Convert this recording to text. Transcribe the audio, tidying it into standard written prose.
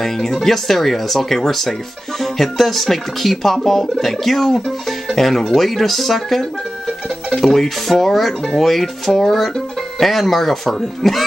Yes, there he is. Okay, we're safe. Hit this, make the key pop out. Thank you. And wait a second. Wait for it, wait for it. And Mario farted.